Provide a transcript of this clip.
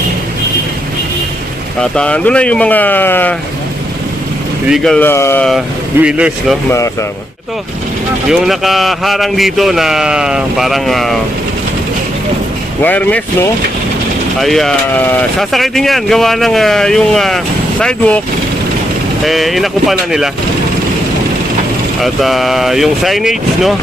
At andun na yung mga illegal dwellers, no, mga kasama. Ito, yung nakaharang dito na parang wire mesh, no, ay sasakay din yan gawa ng yung sidewalk, eh, inakupa na nila. At yung signage, no.